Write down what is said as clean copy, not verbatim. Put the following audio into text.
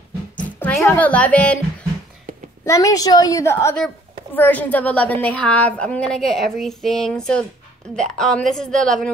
I have 11. Let me show you the other versions of 11 they have. I'm gonna get everything. So, this is the 11.